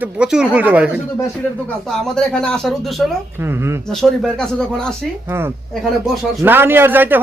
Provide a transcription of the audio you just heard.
প্রচুর খুলছে ভাই। শুধু বেডশিটের দোকান। তো আমাদের এখানে আসার উদ্দেশ্য হলো যে শরীফ ভাইয়ের কাছে যখন আসি, এখানে বসার না নিয়ে আর যাইতে।